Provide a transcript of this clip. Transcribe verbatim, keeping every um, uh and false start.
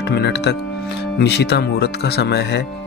Minute तक। निशिता मुहूर्त का समय है।